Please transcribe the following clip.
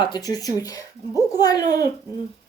Чуть-чуть, буквально.